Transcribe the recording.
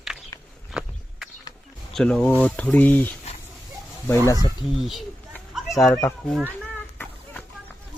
चलो, थोडी बैलासाठी चार टाकू.